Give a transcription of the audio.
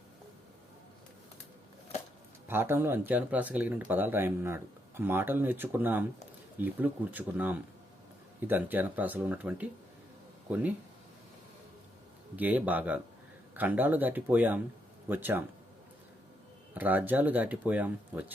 పాఠంలో అంత్యానుప్రాస కలిగిన పదాలు రాయమన్నాడు. మాటలు నేర్చుకున్నాం, లిపులు కూర్చుకున్నాం. ఇది అంత్యానుప్రాసలో ఉన్నటువంటి కొన్ని గేయ భాగాలు. ఖండాలు దాటిపోయాం వచ్చాం, రాజ్యాలు దాటిపోయాం వచ్చాం.